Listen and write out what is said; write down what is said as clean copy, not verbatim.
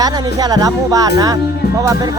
อันนี้แค่ระดับหมู่บ้านนะ เพราะว่าเป็น